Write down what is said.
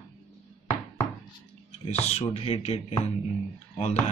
We should hit it in all the